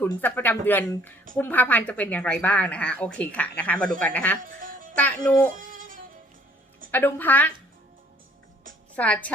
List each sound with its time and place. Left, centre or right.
0.0 s speech: centre
5.5 s music: right
6.9 s speech: centre
9.0 s speech: centre